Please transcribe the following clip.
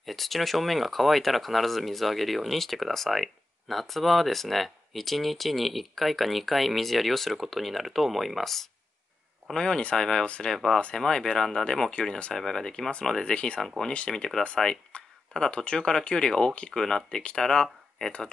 土の表面が乾いたら必ず水をあげるようにしてください。夏場はですね、1日に1回か2回水やりをすることになると思います。このように栽培をすれば、狭いベランダでもキュウリの栽培ができますので、ぜひ参考にしてみてください。ただ途中からキュウリが大きくなってきたら、途